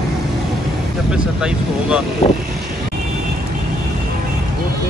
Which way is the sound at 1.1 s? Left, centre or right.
Centre.